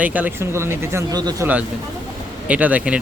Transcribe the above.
এই কালেকশনগুলো নিতে চান দ্রুত চলে আসবেন। এটা দেখেন।